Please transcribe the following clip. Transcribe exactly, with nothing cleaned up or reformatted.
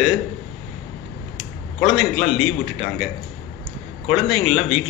குழந்தைங்களுக்கெல்லாம் லீவ் விட்டுட்டாங்க. குழந்தைங்கள்லாம் வீட்டில்.